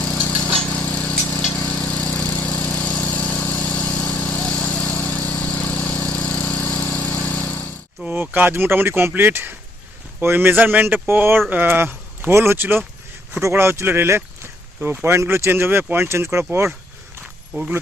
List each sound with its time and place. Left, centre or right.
0.0 s vehicle: centre
8.0 s speech: right
17.5 s speech: centre